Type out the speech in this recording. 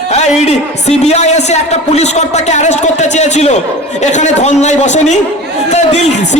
হ্যাঁ, ED CBI এসে একটা পুলিশ কর্তাকে অ্যারেস্ট করতে চেয়েছিল, এখানে ধর্নায় বসেনি। তাই দিল।